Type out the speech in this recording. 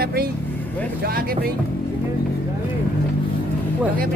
Pri. Doake Pri. Wah.